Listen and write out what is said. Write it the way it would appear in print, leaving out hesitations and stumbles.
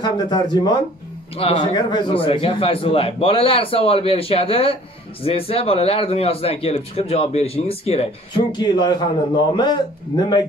Hamda tarjimon Mirshakar Fayzullayev. Mirshakar Fayzullayev. Bolalar savol berishadi, siz esa bolalar dunyosidan kelib chiqib javob berishingiz kerak. Chunki loyihani nomi nima?